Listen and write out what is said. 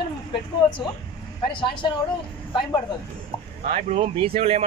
పెట్టుకోవచ్చు, కానీ శాంక్షన్ అవ్వడం టైం పడుతుంది. ఇప్పుడు మీ సేవలు.